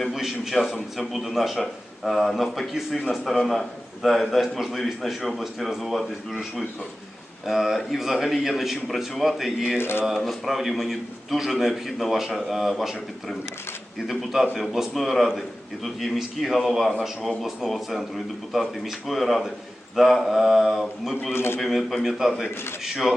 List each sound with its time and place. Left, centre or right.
0.1 s a man's voice: centre
7.4 s a man's voice: centre
9.7 s speech: left
10.1 s a man's voice: centre
21.3 s a man's voice: left
21.6 s a man's voice: centre